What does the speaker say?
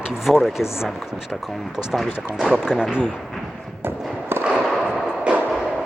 Taki worek jest zamknąć, taką, postawić taką kropkę na D.